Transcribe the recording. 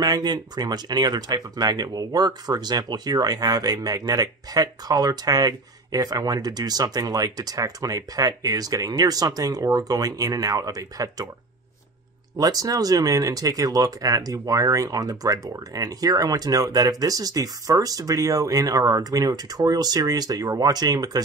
Magnet. Pretty much any other type of magnet will work. For example, here I have a magnetic pet collar tag if I wanted to do something like detect when a pet is getting near something or going in and out of a pet door. Let's now zoom in and take a look at the wiring on the breadboard. And here I want to note that if this is the first video in our Arduino tutorial series that you are watching because